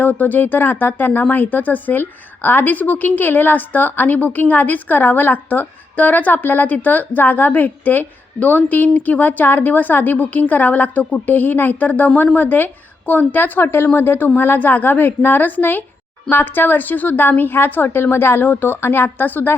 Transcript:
होतो. जे इथं राहतात त्यांना माहीतच असेल. आधीच बुकिंग केलेलं असतं आणि बुकिंग आधीच करावं लागतं, तरच आपल्याला तिथं जागा भेटते. 2, 3 किंवा 4 दिवस आधी बुकिंग करावं लागतं कुठेही, नाहीतर दमणमध्ये कोणत्याच हॉटेलमध्ये तुम्हाला जागा भेटणारच नाही. मागच्या वर्षीसुद्धा आम्ही ह्याच हॉटेलमध्ये आलो होतो आणि आत्तासुद्धा.